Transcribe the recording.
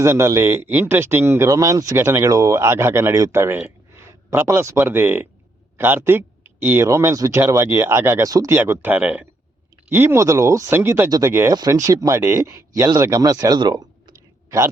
ಸೀಸನ್ನಲ್ಲಿ interesting romance ಘಟನೆಗಳು ಆಗಾಗ ನಡೆಯುತ್ತವೆ. ಪ್ರಬಲ ಸ್ಪರ್ಧಿ ಕಾರ್ತಿಕ್ ಈ ರೊಮ್ಯಾನ್ಸ್ ವಿಚಾರವಾಗಿ ಆಗಾಗ ಸುದ್ದಿಯಾಗುತ್ತಾರೆ. ಈ ಮೊದಲು ಸಂಗೀತ ಜೊತೆಗೆ ಫ್ರೆಂಡ್ಶಿಪ್ ಮಾಡಿ ಎಲ್ಲರ ಗಮನ ಸೆಳೆದರು.